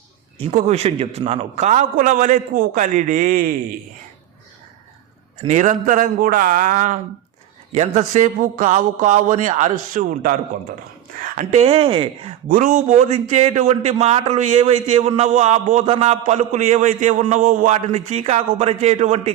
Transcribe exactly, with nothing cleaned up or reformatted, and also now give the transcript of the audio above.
ఇంకొక విషయం చెప్తున్నాను, కాకుల వలె కూకలిడే. నిరంతరం కూడా ఎంతసేపు కావు కావు అని అరుస్తూ ఉంటారు కొందరు. అంటే గురువు బోధించేటువంటి మాటలు ఏవైతే ఉన్నావో, ఆ బోధనా పలుకులు ఏవైతే ఉన్నావో వాటిని చీకాకు పరిచేటువంటి.